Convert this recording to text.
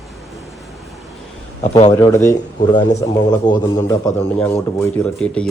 അപ്പോൾ അവരോടത് ഖുർആൻ സംഭവങ്ങളൊക്കെ ഓതുന്നുണ്ട്. അപ്പോൾ അതുകൊണ്ട് ഞാൻ അങ്ങോട്ട് പോയിട്ട് ഇരട്ടിയിട്ട്.